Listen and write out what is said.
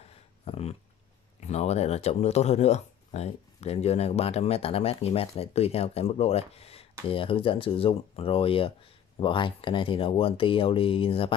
nó có thể là chống nước tốt hơn nữa. Đấy, đến dưới này có 300m, 800m, 1000m, đấy, tùy theo cái mức độ đây. Thì hướng dẫn sử dụng rồi bảo hành, cái này thì là warranty only in Japan.